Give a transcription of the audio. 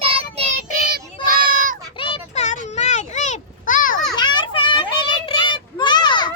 Trip ಅಮ್ಮ trip. Family trip.